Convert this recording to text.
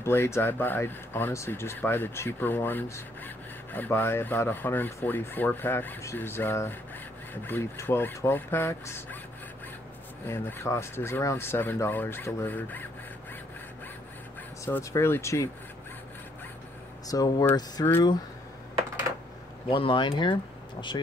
Blades I buy, I honestly just buy the cheaper ones. I buy about 144 pack, which is I believe 12 12 packs, and the cost is around $7 delivered. So it's fairly cheap. So we're through one line here. I'll show you.